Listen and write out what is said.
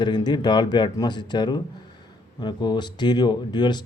జరిగింది. Dolby Atmos ఇచ్చారు. మనకు స్టీరియో, డ్యూయల్.